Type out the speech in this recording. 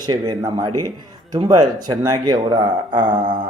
ಸೇವೆಯನ್ನು ಮಾಡಿ ತುಂಬ ಚೆನ್ನಾಗಿ ಅವರ.